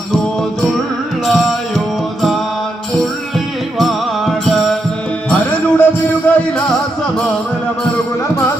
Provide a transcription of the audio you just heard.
തുള്ളയോതാൻ പുള്ളിവാടനെ. ഹരനുടെ തിരുകൈലാസമാമല മറുകുലർ.